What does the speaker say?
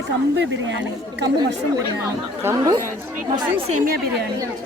கம்பு பிரியாணி, கம்பு மஷ்ரூம் பிரியாணி. கம்பு மஷ்ரூம் சேமியா பிரியாணி.